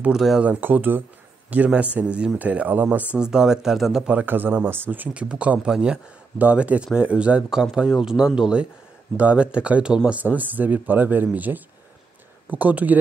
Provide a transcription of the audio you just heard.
Burada yazan kodu girmezseniz 20 TL alamazsınız. Davetlerden de para kazanamazsınız. Çünkü bu kampanya davet etmeye özel bir kampanya olduğundan dolayı davetle kayıt olmazsanız size bir para vermeyecek. Bu kodu.